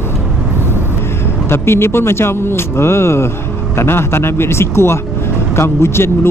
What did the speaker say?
Tapi ni pun macam tak nak ambil risiko lah. Kang hujan.